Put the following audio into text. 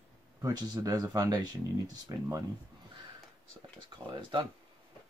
Purchase it as a foundation, you need to spend money. So this color is done.